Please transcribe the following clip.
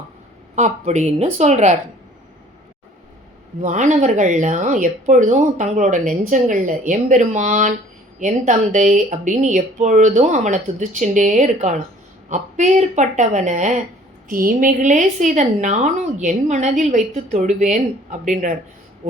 அப்படின்னு சொல்றார். வானவர்கள்லாம் எப்பொழுதும் தங்களோட நெஞ்சங்கள்ல எம்பெருமான் என் தந்தை அப்படின்னு எப்பொழுதும் அவனை துதிச்சுட்டே இருக்காளாம். அப்பேற்பட்டவனை தீமைகளே செய்த நானும் என் மனதில் வைத்து தொழுவேன் அப்படின்றார்.